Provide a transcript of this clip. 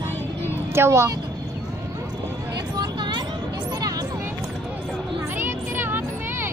क्या हुआ? एक बॉल कहाँ है? एक तेरे हाथ में। अरे एक तेरे हाथ में।